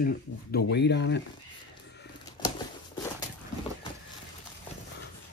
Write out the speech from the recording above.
The weight on it.